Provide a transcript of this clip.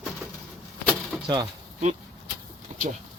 자, 자.